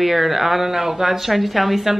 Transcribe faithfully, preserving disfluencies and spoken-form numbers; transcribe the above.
Weird. I don't know. God's trying to tell me something.